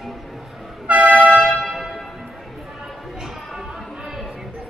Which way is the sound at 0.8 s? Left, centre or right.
Right.